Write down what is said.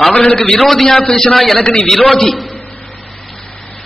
அவர்களுக்கு விரோதியா பேசினா எனக்கு நீ விரோதி.